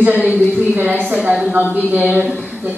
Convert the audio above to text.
In between where I said I will not be there.